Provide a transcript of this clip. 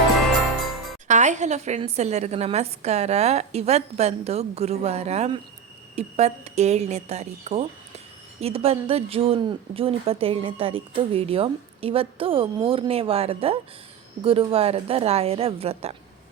Hi hello friends, ಎಲ್ಲರಿಗೂ ನಮಸ್ಕಾರ. ಇವತ್ತು ಬಂದು ಗುರುವಾರ 27ನೇ ತಾರೀಕು. ಇದು ಬಂದು ಜೂನ್ 27ನೇ ತಾರೀಕು ವಿಡಿಯೋ. ಇವತ್ತು ಮೂರನೇ ವಾರದ ಗುರುವಾರದ ರಾಯರ ವ್ರತ.